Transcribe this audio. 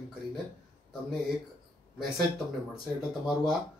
કરીને તમને એક મેસેજ તમને મળશે, એટલે તમારું આ.